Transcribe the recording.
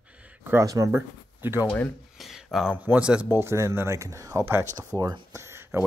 Crossmember to go in. Once that's bolted in, then I'll patch the floor.